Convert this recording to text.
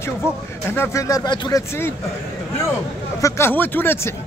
شوفوا هنا في الأربعة ولاد سعيد، اليوم في قهوة ولاد سعيد.